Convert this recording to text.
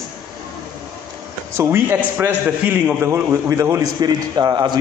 So we express the feeling of with the Holy Spirit as we